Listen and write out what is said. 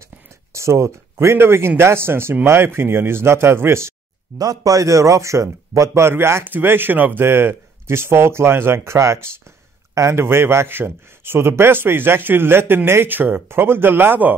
So Grindavik, in that sense, in my opinion, is not at risk. Not by the eruption, but by reactivation of these fault lines and cracks and the wave action. So the best way is actually let the nature, probably the lava.